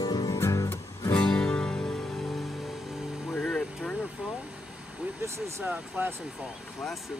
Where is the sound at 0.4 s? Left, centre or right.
Left.